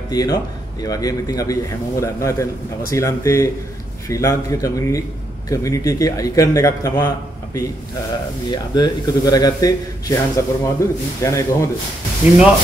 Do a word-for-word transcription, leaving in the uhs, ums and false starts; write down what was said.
තියෙනවා. ඒ වගේම ඉතින් අපි හැමෝම දන්නවා ඉතින් නවසීලන්තේ ශ්‍රී ලාංකික කමියුනිටි කමියුනිටි එකේ අයිකන් එකක් තමා අපි මේ අද එකතු කරගත්තේ ශෙහාන් සපරුමාදු. ඉතින් ශෙහාන් කොහොමද? ඉන්නවා.